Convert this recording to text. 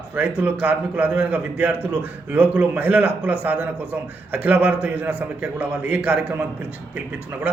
రైతులు, కార్మికులు, అదేవిధంగా విద్యార్థులు, యువకులు, మహిళల హక్కుల సాధన కోసం అఖిల భారత యువజన సమాఖ్య కూడా వాళ్ళు ఏ కార్యక్రమానికి పిలిపించినా కూడా.